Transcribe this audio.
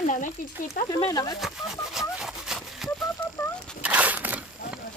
Mẹ.